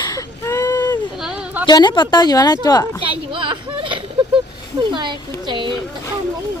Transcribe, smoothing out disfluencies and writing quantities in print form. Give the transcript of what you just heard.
Cho nên bắt tao vừa là cho. Chạy vừa. Này cũng chạy.